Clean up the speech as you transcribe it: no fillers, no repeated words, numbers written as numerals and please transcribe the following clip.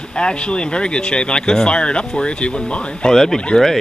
Actually in very good shape, and I could fire it up for you if you wouldn't mind. Oh, that'd be great.